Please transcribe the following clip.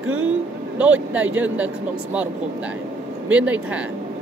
គឺដូចដែលយើងនៅក្នុងសមរភូមិដែរមានន័យថា។